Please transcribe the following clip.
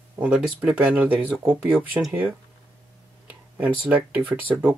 On the display panel there is a copy option here, and select if it's a